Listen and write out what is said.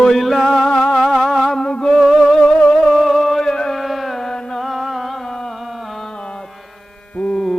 হইলাম গো।